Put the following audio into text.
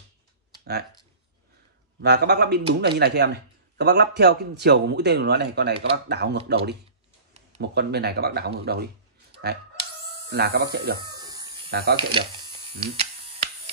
Đấy. Và các bác lắp pin đúng là như này cho em này. Các bác lắp theo cái chiều của mũi tên của nó này, con này các bác đảo ngược đầu đi. Một con bên này các bác đảo ngược đầu đi. Đấy. Là các bác chạy được. Là các bác chạy được. Ừ.